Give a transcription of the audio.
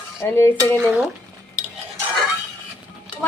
নেড়ে চেড়ে নেব।